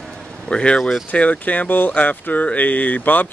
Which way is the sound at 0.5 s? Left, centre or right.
Left.